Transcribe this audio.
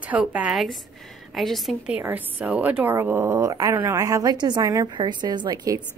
Tote bags. I just think they are so adorable. I don't know. I have like designer purses like Kate.